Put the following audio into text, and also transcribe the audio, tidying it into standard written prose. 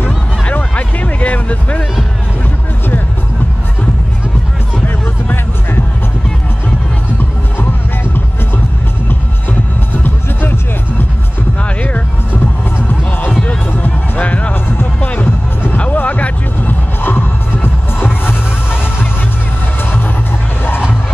I came and gave him this minute. Where's your bitch at? Hey, where's the bathroom at? Where's your bitch at? Not here. Oh, I'll steal some. I know. Come find me. I will, I got you.